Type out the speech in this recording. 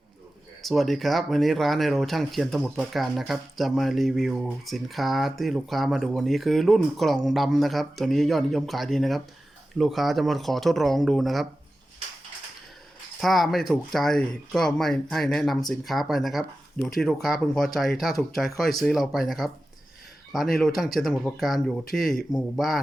สวัสดีครับ วันนี้ร้านไฮโลช่างเชียนสมุทรปราการนะครับ จะมารีวิวสินค้าที่ลูกค้ามาดูวันนี้คือรุ่นกล่องดำนะครับ ตัวนี้ยอดนิยมขายดีนะครับ ลูกค้าจะมาขอทดลองดูนะครับ ถ้าไม่ถูกใจก็ไม่ให้แนะนำสินค้าไปนะครับ อยู่ที่ลูกค้าพึงพอใจ ถ้าถูกใจค่อยซื้อเราไปนะครับ ร้านไฮโลช่างเชียนสมุทรปราการอยู่ที่หมู่บ้าน